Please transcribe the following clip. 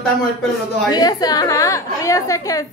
Estamos el pelo los dos ahí. Fíjese, ajá, fíjese que.